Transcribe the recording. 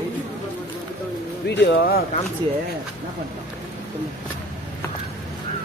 Video காமிச்சு என்ன பண்ணலாம்? சொல்லு.